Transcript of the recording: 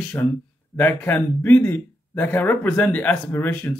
That can represent the aspirations.